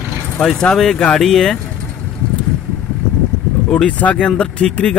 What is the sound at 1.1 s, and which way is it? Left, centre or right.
Music, centre.